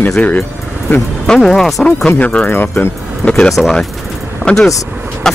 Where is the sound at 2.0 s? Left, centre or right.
Left.